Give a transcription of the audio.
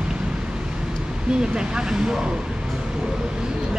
ນີ້ຢາກໄດ້ຜັກອັນນີ້.